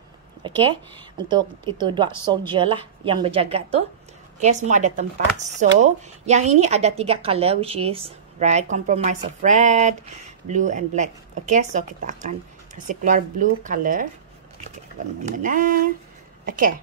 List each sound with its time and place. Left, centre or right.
0.4 s a woman's voice: centre
15.2 s a woman's voice: right